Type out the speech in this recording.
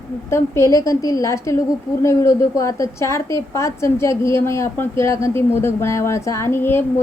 तम पेले कंती लास्ट लगू पूर्ण व्हिडिओ देखो। आता 4 ते 5 चमचा घी माई आपण केळा कंती मोदक बनायवाळा छा आणि ये।